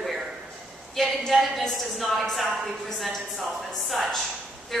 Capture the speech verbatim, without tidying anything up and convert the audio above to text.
Yet indebtedness does not exactly present itself as such. There